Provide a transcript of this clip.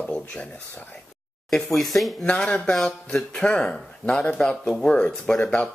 Genocide. If we think not about the term, not about the words, but about